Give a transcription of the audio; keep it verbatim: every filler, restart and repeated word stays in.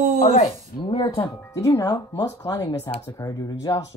Alright, Mirror Temple. Did you know most climbing mishaps occur due to exhaustion?